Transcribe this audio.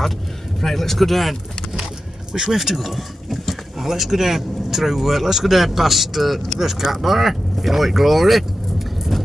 Right, let's go down. Which way have to go? Oh, let's go down through, let's go down past this cat bar. You know it, glory.